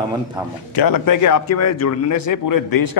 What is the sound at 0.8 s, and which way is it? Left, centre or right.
A man's voice, left.